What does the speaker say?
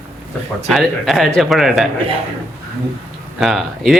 అది చెప్పడట. ఇదే.